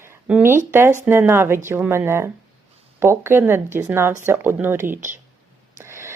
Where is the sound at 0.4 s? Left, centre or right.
Right.